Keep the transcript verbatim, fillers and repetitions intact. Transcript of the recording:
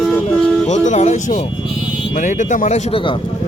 বোতল আড়াইশো, মানে এটার দাম আড়াইশো টাকা।